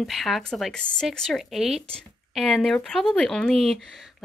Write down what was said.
Packs of like 6 or 8, and they were probably only